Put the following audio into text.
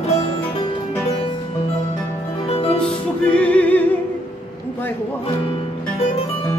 Subi o bairro alto.